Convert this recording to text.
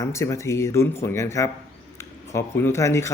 30 นาทีลุ้นผลกันครับ ขอบคุณทุกท่านที่เข้า